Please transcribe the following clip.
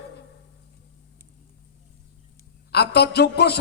আর তার যোগ্য।